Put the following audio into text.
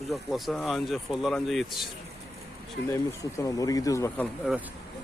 Kucaklasa anca kollar anca yetişir. Şimdi Emir Sultan'a doğru gidiyoruz bakalım. Evet.